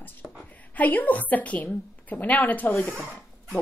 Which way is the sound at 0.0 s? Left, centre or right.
Left.